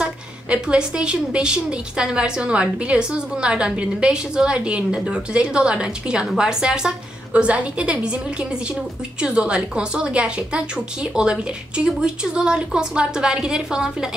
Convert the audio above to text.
Ve PlayStation 5'in de iki tane versiyonu vardı biliyorsunuz. Bunlardan birinin 500 dolar, diğerinin de 450 dolardan çıkacağını varsayarsak özellikle de bizim ülkemiz için bu 300 dolarlık konsol gerçekten çok iyi olabilir. Çünkü bu 300 dolarlık konsol artı vergileri falan filan.